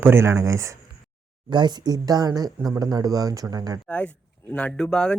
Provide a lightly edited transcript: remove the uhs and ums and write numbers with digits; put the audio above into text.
പുരയിലാണ് guys. Guys, ഇതാണ് നമ്മുടെ നടുഭാഗം ചുണ്ടൻ. Guys, നടുഭാഗം.